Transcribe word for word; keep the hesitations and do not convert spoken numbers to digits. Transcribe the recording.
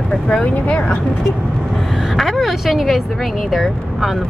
For throwing your hair on me. I haven't really shown you guys the ring either on the